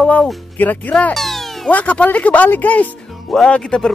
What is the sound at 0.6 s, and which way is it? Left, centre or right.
Speech, left.